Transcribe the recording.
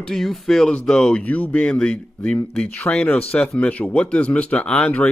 Do you feel as though you being the trainer of Seth Mitchell, what does Mr. Andre